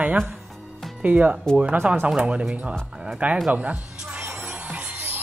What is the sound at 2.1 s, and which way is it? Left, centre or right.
Speech, right.